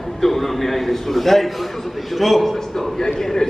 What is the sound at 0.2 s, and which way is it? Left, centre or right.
A man's voice, centre.